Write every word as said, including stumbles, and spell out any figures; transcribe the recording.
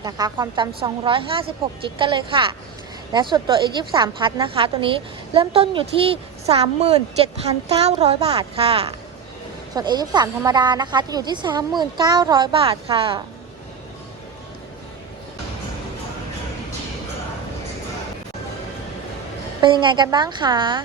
นะคะ ความจำ สองร้อยห้าสิบหก จิกกันเลยค่ะ และส่วนตัว เอ ยี่สิบสาม Plus นะคะ ตัวนี้เริ่มต้นอยู่ที่ สามหมื่นเจ็ดพันเก้าร้อย บาทค่ะ ส่วน เอ ยี่สิบสาม ธรรมดานะคะ จะอยู่ที่ สามหมื่นเก้าร้อย บาทค่ะ เป็นยังไงกันบ้างคะ?